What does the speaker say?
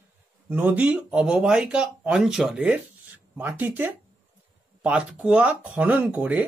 নদী অববাহিকা অঞ্চলের মাটিতে পাতকুয়া খনন করে।